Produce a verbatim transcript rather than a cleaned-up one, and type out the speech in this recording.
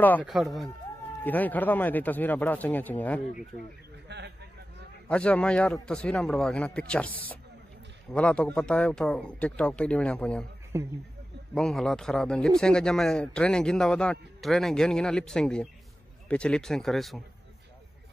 खड़ वन इधर ही खड़दा मैं तस्वीरां बड़ा चंगियां चंगियां हैं। अच्छा मैं यार तस्वीरां बढ़वा के ना पिक्चर्स वाला तो पता है उथा टिकटॉक ते देवणियां पईयां, बहुत हालात खराब हैं। लिपसिंग जब मैं ट्रेनिंग गिंदा वदा, ट्रेनिंग गिन गिना लिपसिंग दी, पीछे लिपसिंग करे सो।